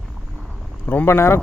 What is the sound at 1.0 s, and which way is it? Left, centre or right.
Speech, left.